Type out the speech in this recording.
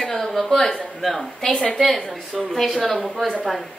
Enxergando alguma coisa? Não. Tem certeza? Absoluta. Tá enxergando alguma coisa, pai?